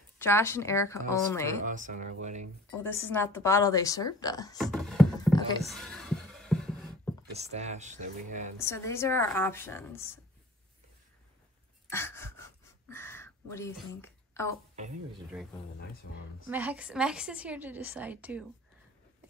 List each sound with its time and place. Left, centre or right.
0.2 s a woman's voice: centre
1.6 s speech: right
2.7 s a woman's voice: centre
5.7 s a sound: centre
6.9 s speech: centre
8.5 s a woman's voice: centre
11.9 s gasp: centre
16.4 s a woman's voice: centre